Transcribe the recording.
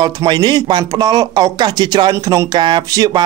ថ្មីនេះបានផ្ដល់ឱកាសជាច្រើនក្នុងការព្យាបាល។